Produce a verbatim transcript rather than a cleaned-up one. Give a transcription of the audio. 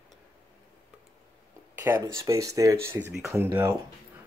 Cabinet space there just needs to be cleaned out.